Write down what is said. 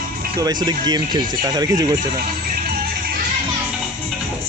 সবাই শুধু গেম খেলছে, তাছাড়া কিছু করছে না।